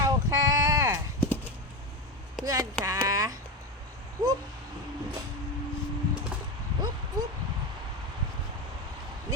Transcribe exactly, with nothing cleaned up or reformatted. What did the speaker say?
เอาค่ะ เพื่อนค่ะ วุบ วุบวุบ